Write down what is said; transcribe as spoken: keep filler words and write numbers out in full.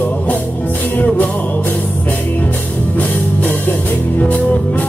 The homes here all the same. For the hair of my